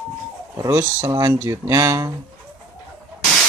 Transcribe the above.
Terus selanjutnya.